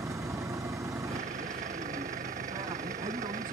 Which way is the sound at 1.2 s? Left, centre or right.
Right.